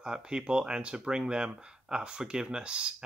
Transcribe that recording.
people and to bring them forgiveness.